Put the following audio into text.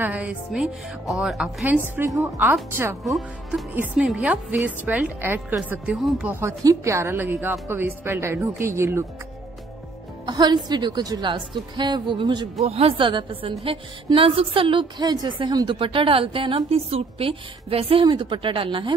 रहा है इसमें और आप हैंड्स फ्री हो, आप चाहो तो इसमें भी आप waste belt add कर सकते हो, बहुत ही प्यारा लगेगा आपका waste belt add होके ये लुक। और इस वीडियो का जो लास्ट लुक है वो भी मुझे बहुत ज्यादा पसंद है। नाजुक सा लुक है, जैसे हम दुपट्टा डालते हैं ना अपनी सूट पे, वैसे हमें दुपट्टा डालना है।